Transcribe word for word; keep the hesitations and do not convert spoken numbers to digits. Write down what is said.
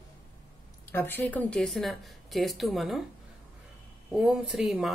అభిషేకం చేసిన చేస్తూ మనం ఓం శ్రీ మా.